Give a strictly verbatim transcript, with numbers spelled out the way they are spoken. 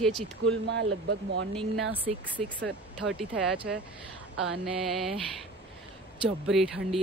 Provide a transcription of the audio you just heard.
ચિતકુલમાં લગભગ મોર્નિંગના six six thirty થયા છે અને જબરી ઠંડી.